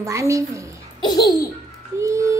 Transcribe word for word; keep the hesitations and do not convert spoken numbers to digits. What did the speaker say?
Vai me ver.